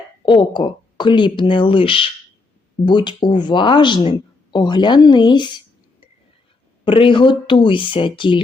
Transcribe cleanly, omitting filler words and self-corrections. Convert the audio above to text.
Око кліпне лиш. Будь уважним, оглянись. Приготуйся тільки.